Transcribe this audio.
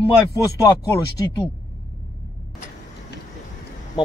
Mai fost tu acolo, știi tu.